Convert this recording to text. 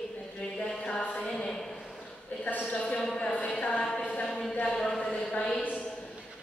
Entre ellas está ACN. Esta situación, pues, afecta especialmente al norte del país.